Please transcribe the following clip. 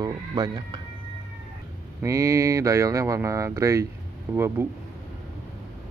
Banyak. Ini dialnya warna grey, abu-abu.